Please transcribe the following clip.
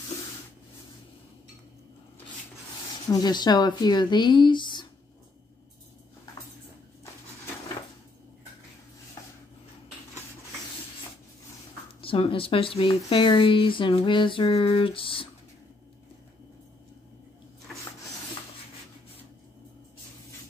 Let me just show a few of these. So it's supposed to be fairies and wizards.